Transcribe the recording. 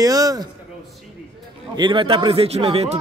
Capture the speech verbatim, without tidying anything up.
Ele vai estar presente no evento.